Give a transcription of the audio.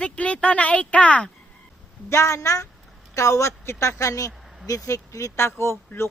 Bisikleta na ika. Dana, kawat kita kani bisikleta ko.